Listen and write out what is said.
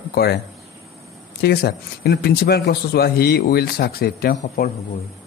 কৰে, ঠিক আছে। কিন্তু প্ৰিন্সিপাল ক্লজটো চোৱা, he will succeed, তেওঁ সফল হ'বই।